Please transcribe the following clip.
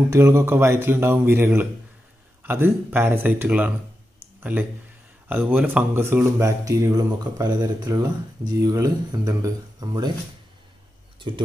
കുട്ടികൾക്കൊക്കെ വയറ്റിലുണ്ടാവും വിരകൾ, അത് പാരസൈറ്റുകളാണ് അല്ലേ. അതുപോലെ ഫംഗസുകളും ബാക്ടീരിയകളും ഒക്കെ പലതരത്തിലുള്ള ജീവികൾ എന്തുണ്ട് നമ്മുടെ ചുറ്റും.